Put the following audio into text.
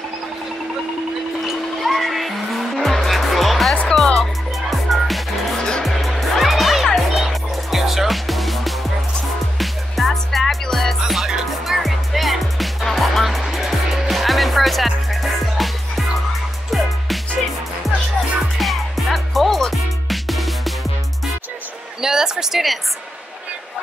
That's cool. That's cool. That's fabulous. I like it. I don't want one. I'm in protest. That pole looks. No, that's for students.